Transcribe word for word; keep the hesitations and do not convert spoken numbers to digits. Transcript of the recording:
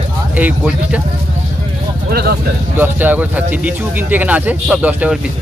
এই গোল পিসটা দশ টাকা করে থাকছে। লিচু কিন্তু এখানে আছে, সব দশ টাকা করে পিস।